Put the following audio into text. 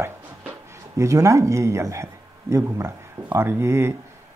ये जो ना ये यल है, ये घूम रहा है और ये।